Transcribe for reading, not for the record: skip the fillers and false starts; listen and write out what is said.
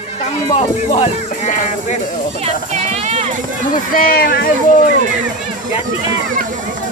Kang bobol. Muse, Ibu. Ganti kan.